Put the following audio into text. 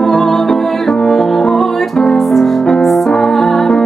The Lord blessed the Sabbath.